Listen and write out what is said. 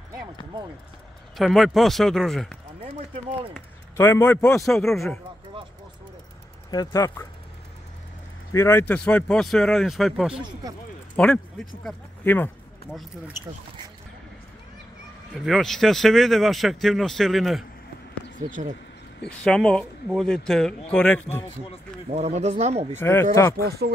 Nemojte, molim vas. To je moj posao, druže. A nemojte, molim vas. To je moj posao, druže. Dobro, ako je vaš posao, u redu. E tako. Vi radite svoj posao, ja radim svoj posao. Ličnu kartu. Molim? Ličnu kartu. Imam. Možete da mi pokažete. Jel vi hoćete da se vide vaše aktivnosti ili ne? Srećan rad. Samo budite korektni. Moramo da znamo, vi ste, to je vaš posao.